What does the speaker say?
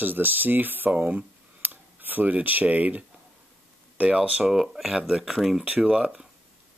This is the Sea Foam fluted shade. They also have the cream tulip.